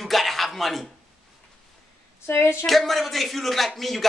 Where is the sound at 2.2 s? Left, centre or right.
Left.